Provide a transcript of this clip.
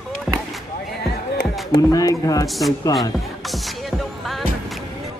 पुन्हा एकदा चौकार.